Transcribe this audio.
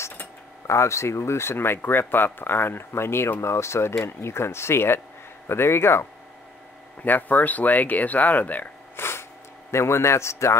Obviously loosened my grip up on my needle nose so you couldn't see it. But there you go. That first leg is out of there. Then when that's done,